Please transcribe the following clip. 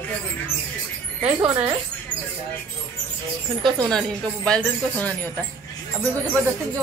नहीं सोना है इनको, सोना नहीं, इनको मोबाइल दे, इनको सोना नहीं होता। अब इनको जबरदस्ती।